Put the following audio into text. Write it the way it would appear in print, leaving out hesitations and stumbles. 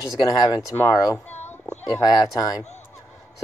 Which is going to happen tomorrow, if I have time.